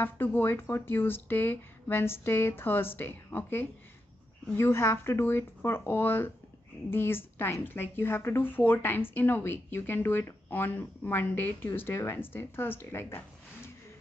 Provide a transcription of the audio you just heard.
To go it for Tuesday, Wednesday, Thursday. Okay, you have to do it for all these times. Like you have to do 4 times in a week. You can do it on Monday, Tuesday, Wednesday, Thursday, like that.